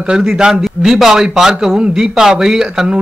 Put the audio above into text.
கருதிதான் தீபாவை பார்க்கவும் தீபாவை.